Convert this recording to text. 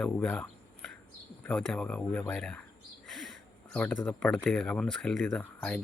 उभ्या उभ्या होत्या बघा, उभ्या पायऱ्या. असं वाटत होतं पडते का माणूस खाली तिथं आहे.